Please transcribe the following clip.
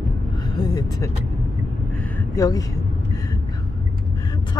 여기.